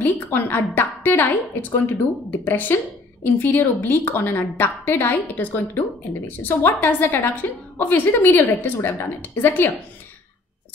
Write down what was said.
Oblique on adducted eye, it's going to do depression. Inferior oblique on an adducted eye, it is going to do elevation. So what does that adduction? Obviously, the medial rectus would have done it. Is that clear?